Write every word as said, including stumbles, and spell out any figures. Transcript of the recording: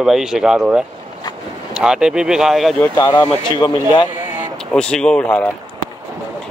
भाई शिकार हो रहा है, आटे पे भी खाएगा, जो चारा मच्छी को मिल जाए उसी को उठा रहा है।